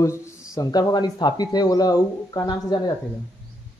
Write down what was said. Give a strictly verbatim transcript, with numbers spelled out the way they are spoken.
शंकर भगवान स्थापित है, ओला अउ का नाम से जाने जाथे?